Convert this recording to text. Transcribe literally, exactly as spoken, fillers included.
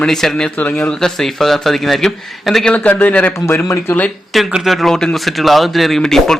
Saranya തുടങ്ങിയവർക്കൊക്കെ safe ആകാൻ സാധിക്കുന്നതായിരിക്കും. എന്തൊക്കെയാണ് കണ്ടു തന്നെ അറിയാം. അപ്പം വരും മണിക്കൂറിൽ ഏറ്റവും കൃത്യമായിട്ടുള്ള വോട്ടിംഗ് റിസൾട്ടുകൾ ആദ്യത്തിൽ അറിയാൻ വേണ്ടി ഇപ്പോൾ.